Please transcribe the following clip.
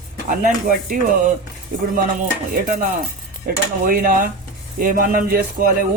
అన్నానికి బట్టి ఇప్పుడు మనము ఎటన్నా పోయినా ఏమన్నం చేసుకోవాలి.